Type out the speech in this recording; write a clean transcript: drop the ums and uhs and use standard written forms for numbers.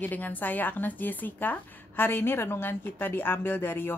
Dengan saya Agnes Jessica. Hari ini renungan kita diambil dari